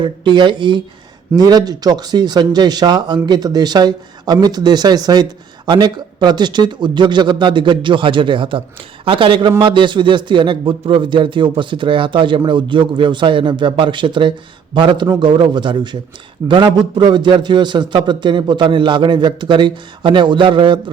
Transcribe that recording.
ટીઆઈઈ નીરજ ચોકસી, સંજય શાહ, અંકિત દેસાઈ, અમિત દેસાઈ સહિત અનેક પ્રતિષ્ઠિત ઉદ્યોગ જગતના દિગ્ગજો હાજર રહ્યા હતા. આ કાર્યક્રમમાં દેશ વિદેશથી અનેક ભૂતપૂર્વ વિદ્યાર્થીઓ ઉપસ્થિત રહ્યા હતા, જેમણે ઉદ્યોગ, વ્યવસાય અને વેપાર ક્ષેત્રે ભારતનું ગૌરવ વધાર્યું છે. ઘણા ભૂતપૂર્વ વિદ્યાર્થીઓએ સંસ્થા પ્રત્યેની પોતાની લાગણી વ્યક્ત કરી અને ઉદાર.